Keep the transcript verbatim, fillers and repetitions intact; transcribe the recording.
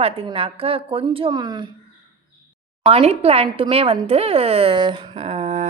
பார்த்தீங்கன்னாக்கா கொஞ்சம் மணி பிளான்ட்டுமே வந்து.